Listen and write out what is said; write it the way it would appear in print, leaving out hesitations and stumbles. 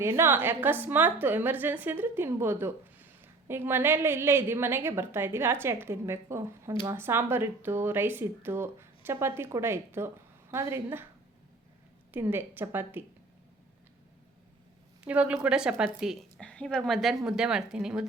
ಏನೋ ಅಕಸ್ಮಾತ್ ಎಮರ್ಜೆನ್ಸಿ ಅಂದರೆ ತಿನ್ಬೋದು. ಈಗ ಮನೆಯಲ್ಲೇ ಇಲ್ಲೇ ಇದ್ದೀವಿ, ಮನೆಗೆ ಬರ್ತಾಯಿದ್ದೀವಿ, ಆಚೆ ಯಾಕೆ ತಿನ್ನಬೇಕು ಅಲ್ವಾ? ಸಾಂಬಾರಿತ್ತು, ರೈಸ್ ಇತ್ತು, ಚಪಾತಿ ಕೂಡ ಇತ್ತು, ಆದ್ದರಿಂದ ತಿಂದೆ ಚಪಾತಿ. ಇವಾಗಲೂ ಕೂಡ ಚಪಾತಿ. ಇವಾಗ ಮಧ್ಯಾಹ್ನ ಮುದ್ದೆ ಮಾಡ್ತೀನಿ. ಮುದ್ದೆ.